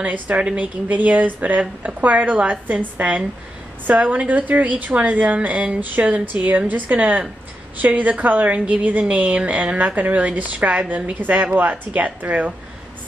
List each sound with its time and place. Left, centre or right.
0.0 s a woman's voice: right